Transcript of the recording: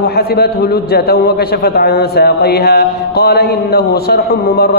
حسبته لجة وكشفت عن ساقيها. قال إنه صرح ممرد.